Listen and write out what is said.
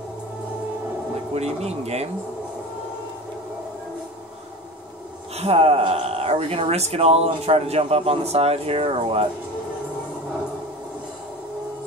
Like, what do you mean, game? Are we gonna risk it all and try to jump up on the side here, or what?